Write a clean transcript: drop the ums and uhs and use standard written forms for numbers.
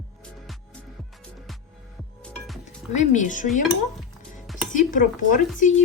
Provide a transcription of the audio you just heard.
Вимішуємо всі пропорції.